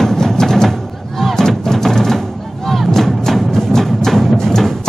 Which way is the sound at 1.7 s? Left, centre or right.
Centre.